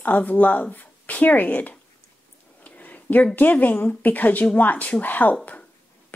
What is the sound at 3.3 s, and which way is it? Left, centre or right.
A woman's voice, left.